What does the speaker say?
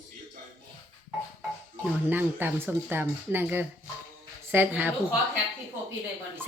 นอนนั่งตำส้มตำนั่นก็ แซดหาผู้ ขอแท็กพี่พวกพี่เลยบอนี่